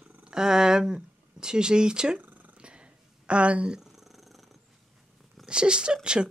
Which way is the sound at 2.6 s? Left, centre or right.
Right.